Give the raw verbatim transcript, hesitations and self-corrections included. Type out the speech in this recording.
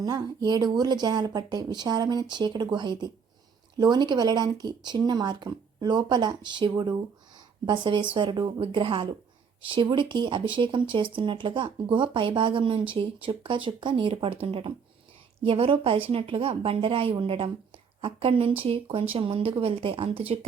ఉన్న ఏడు ఊర్ల జనాలు పట్టే విశాలమైన చీకటి గుహ ఇది. లోనికి వెళ్ళడానికి చిన్న మార్గం. లోపల శివుడు, బసవేశ్వరుడు విగ్రహాలు. శివుడికి అభిషేకం చేస్తున్నట్లుగా గుహ పైభాగం నుంచి చుక్క చుక్క నీరు పడుతుండటం, ఎవరో పరిచినట్లుగా బండరాయి ఉండటం, అక్కడి నుంచి కొంచెం ముందుకు వెళ్తే అంతుచిక్క.